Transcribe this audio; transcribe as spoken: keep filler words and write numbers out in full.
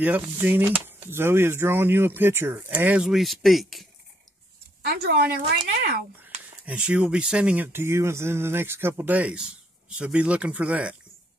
Yep, Jeannie, Zoe is drawing you a picture as we speak. I'm drawing it right now. And she will be sending it to you within the next couple days. So be looking for that.